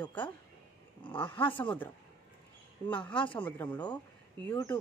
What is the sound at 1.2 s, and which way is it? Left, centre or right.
Speech, left.